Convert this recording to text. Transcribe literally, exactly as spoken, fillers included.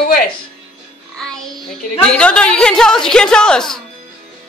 A wish. I Make it a You, no, no, you can't tell us. You can't tell us.